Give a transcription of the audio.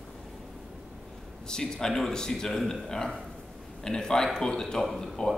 The seeds, I know the seeds are in there, and if I coat the top of the pot